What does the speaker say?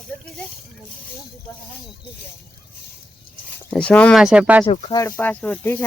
ચોમાસે પાછું ખડ પાછું.